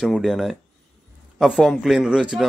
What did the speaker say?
കൂടിയാണ്. ആ form cleaner വെച്ചിട്ട്.